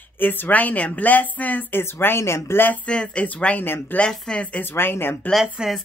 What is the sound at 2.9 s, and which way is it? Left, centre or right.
Speech, centre.